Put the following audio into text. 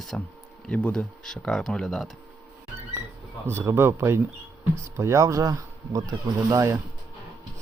І буде шикарно виглядати. Зробив, спаяв вже, от так виглядає.